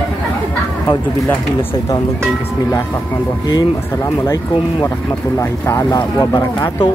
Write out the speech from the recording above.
Auzubillahi minasyaitonirrajim. Bismillahirrahmanirrahim. Assalamualaikum warahmatullahi taala wabarakatuh.